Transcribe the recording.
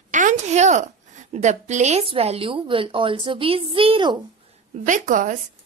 And here the place value will also be 0 because